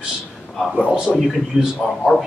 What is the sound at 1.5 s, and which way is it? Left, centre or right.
Speech, centre.